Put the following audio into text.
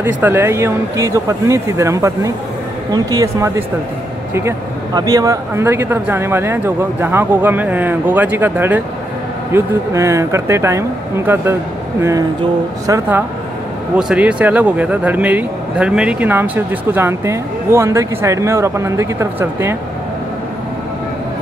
स्थल है ये उनकी जो पत्नी थी, धर्मपत्नी, उनकी ये समाधि स्थल थी। ठीक है, अभी हम अंदर की तरफ जाने वाले हैं, जो जहाँ गोगा जी का धड़ युद्ध करते टाइम उनका जो सर था वो शरीर से अलग हो गया था। धर्मेरी के नाम से जिसको जानते हैं, वो अंदर की साइड में, और अपन अंदर की तरफ चलते हैं।